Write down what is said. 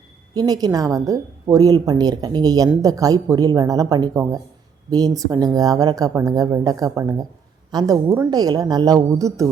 இன்றைக்கி நான் வந்து பொரியல் பண்ணியிருக்கேன். நீங்கள் எந்த காய் பொரியல் வேணாலும் பண்ணிக்கோங்க. பீன்ஸ் பண்ணுங்கள், அவரைக்காய் பண்ணுங்கள், வெண்டைக்காய் பண்ணுங்கள். அந்த உருண்டைகளை நல்லா உதுத்து.